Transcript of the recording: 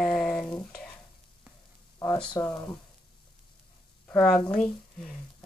And also Purugly.